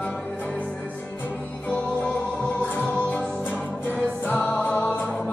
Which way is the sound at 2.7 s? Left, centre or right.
Left.